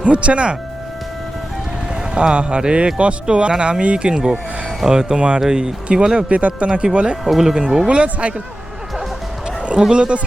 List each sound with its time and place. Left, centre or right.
0.0 s speech: right
2.1 s speech: right
4.1 s speech: centre
6.3 s speech: right
7.3 s speech: centre
7.9 s speech: right
9.9 s speech: right